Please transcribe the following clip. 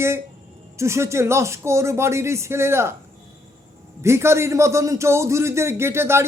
চুষেছে লস্কর বাড়ির ছেলেরা। ভিখারির মতন চৌধুরীদের গেটে দাঁড়িয়ে।